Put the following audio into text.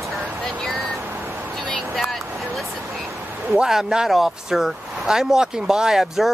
Then you're doing that illicitly. Well, I'm not, officer. I'm walking by, observing.